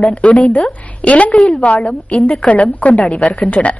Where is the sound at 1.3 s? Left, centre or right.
Centre.